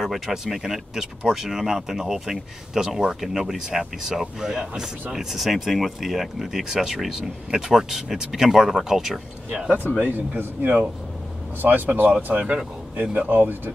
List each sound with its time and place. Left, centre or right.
0.5 s speech: centre
5.1 s speech: centre
9.9 s speech: left
10.6 s speech: right
13.3 s speech: right